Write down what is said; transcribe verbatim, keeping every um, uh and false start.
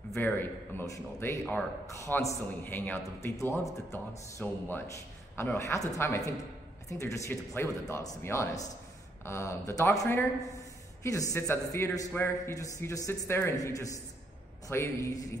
Very emotional. They are constantly hanging out. They love the dogs so much. I don't know, half the time I think I think they're just here to play with the dogs, to be honest. Um, the dog trainer, he just sits at the theater square. He just he just sits there and he just plays. He, he